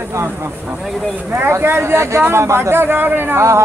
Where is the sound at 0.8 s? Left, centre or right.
Centre.